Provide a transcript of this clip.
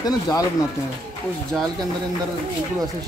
ना जाल बनाते हैं, उस जाल के अंदर अंदर बिल्कुल ऐसे।